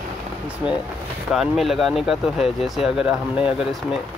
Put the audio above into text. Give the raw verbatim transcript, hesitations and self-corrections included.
इसमें कान में लगाने का तो है, जैसे अगर हमने अगर इसमें।